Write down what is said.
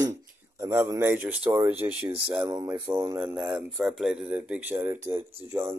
I'm having major storage issues on my phone, and fair play to the big shout out to John.